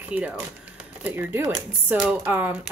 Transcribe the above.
keto that you're doing. So